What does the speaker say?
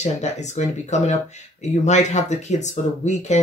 That is going to be coming up. You might have the kids for the weekend.